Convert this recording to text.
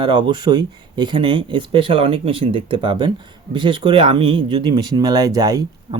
অবশ্যই এখানে স্পেশাল অনেক মেশিন দেখতে পাবেন। বিশেষ করে আমি যদি মেশিন মেলায় যাই,